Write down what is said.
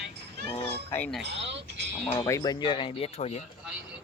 તો ખાઈ નાખ. અમારો ભાઈબંધ જો કાંઈ બેઠો છે.